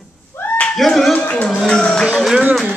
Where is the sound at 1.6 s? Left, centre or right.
Centre.